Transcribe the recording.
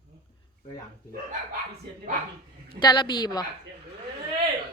ตัวอย่างจริง จาระบีบ่